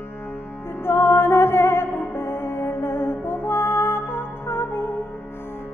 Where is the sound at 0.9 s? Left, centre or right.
Left.